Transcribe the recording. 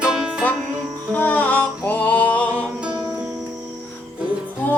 จงฟังข้าก่อน กูขอ